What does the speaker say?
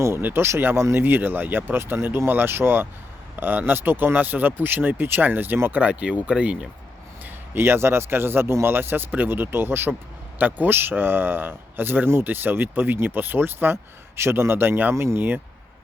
Ну, не то, що я вам не вірила, я просто не думала, що настільки у нас все запущено і печально з демократією в Україні. І я зараз, каже, задумалася з приводу того, щоб також звернутися у відповідні посольства щодо надання мені.